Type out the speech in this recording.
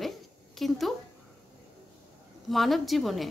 কিন্তু মানব জীবনে।